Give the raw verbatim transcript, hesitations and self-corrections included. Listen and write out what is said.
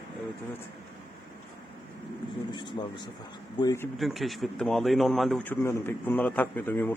Evet evet. Güzel uçtular bu sefer. Bu ekibi dün keşfettim. Alayı normalde uçurmuyordum. Pek bunlara takmıyordum. Yumurta.